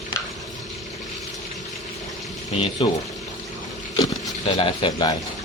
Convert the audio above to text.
พระเยซู ใส่หลายแซ่บหลาย